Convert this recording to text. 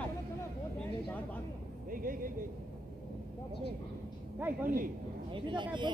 गई।